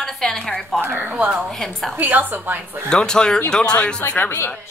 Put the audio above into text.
Not a fan of Harry Potter. Well, himself. He also whines like. Don't tell your subscribers that.